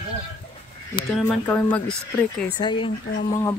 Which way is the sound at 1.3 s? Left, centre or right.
Centre.